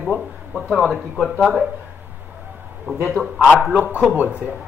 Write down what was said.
প্রথমে আমাদের কি করতে হবে, যেহেতু 8 লক্ষ বলছে,